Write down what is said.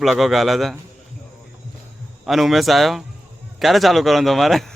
પ્લગો ગાલા હતા અને ઉમેશ આવ્યો. ક્યારે ચાલુ કરવાનું તમારે?